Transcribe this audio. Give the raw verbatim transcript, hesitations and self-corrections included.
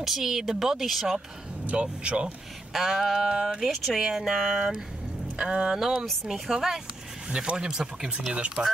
Či The Body Shop. Do čo? Uh, vieš, čo je na uh, Novom Smichove? Nepohnem sa, pokým si nedáš pas.